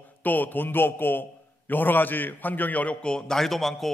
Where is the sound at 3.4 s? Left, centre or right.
Centre.